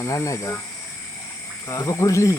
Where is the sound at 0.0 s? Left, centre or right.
Left.